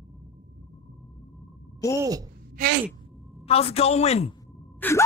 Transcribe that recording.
Oh, hey, how's it going?